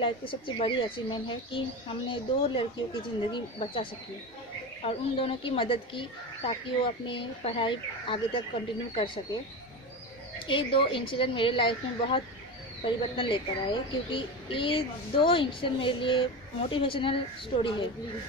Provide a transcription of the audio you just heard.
Life की सबसे बड़ी अचीवमेंट है कि हमने दो लड़कियों की ज़िंदगी बचा सकी और उन दोनों की मदद की ताकि वो अपनी पढ़ाई आगे तक कंटिन्यू कर सके। ये दो इंसिडेंट मेरे लाइफ में बहुत परिवर्तन लेकर आए, क्योंकि ये दो इंसिडेंट मेरे लिए मोटिवेशनल स्टोरी है।